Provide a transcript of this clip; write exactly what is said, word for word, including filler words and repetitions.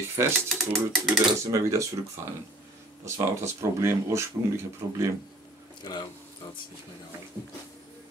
Fest, so würde das immer wieder zurückfallen. Das war auch das Problem, ursprüngliche Problem. Genau, da hat es nicht mehr gehalten.